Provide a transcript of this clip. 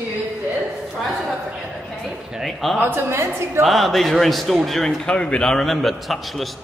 Use this. Try to not forget, okay? Okay. Automatic door. Ah, these were installed during COVID. I remember touchless.